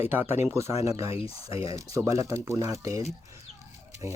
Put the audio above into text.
Itatanim ko sana guys. Ayan. So balatan po natin. Ayan.